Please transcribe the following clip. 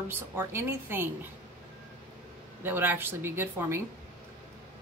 Or anything that would actually be good for me.